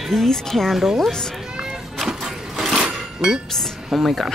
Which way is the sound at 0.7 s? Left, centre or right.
Centre.